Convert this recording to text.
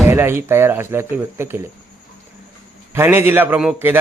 द्यायलाही तयार असल्याचे व्यक्त केले. ठाणे जिल्हा प्रमुख केदार.